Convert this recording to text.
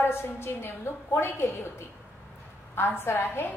रसींची नेमणूक कोणी केली होती? आन्सर आहे.